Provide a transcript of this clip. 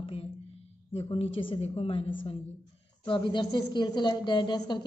पे है, देखो नीचे से देखो -1 ये। तो अब इधर से स्केल से डैश डैश करके।